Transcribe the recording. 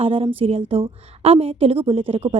ఆధారం సీరియల్తో ఆమె తెలుగు బుల్లితెరకు.